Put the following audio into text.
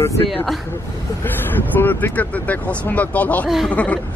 Sehr. So eine dicke, der kostet 100 Dollar.